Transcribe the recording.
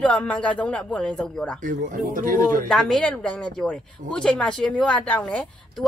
တော့ မှန်ကန်ဆုံးနဲ့ အပွင့်လင်းဆုံးပြောတာ။ လူလာမေးတဲ့လူတိုင်းလည်းပြောတယ်။ ခုချိန်မှာ ရွှေမျိုးကတောင်းတယ်။ သူ